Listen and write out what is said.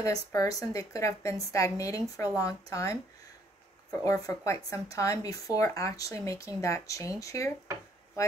This person, they could have been stagnating for a long time or for quite some time before actually making that change here. Why